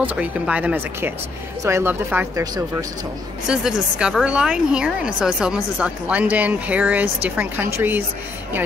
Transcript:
Or you can buy them as a kit. So I love the fact that they're so versatile. This is the Discover line here, and so it's almost like London, Paris, different countries, you know,